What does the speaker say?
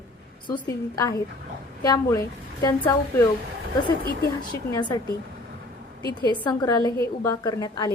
सुस्थितीत आहेत. त्यामुळे त्यांचा उपयोग तसेच इतिहास शिकण्यासाठी तिथे संग्रहालय हे उभा करण्यात आले.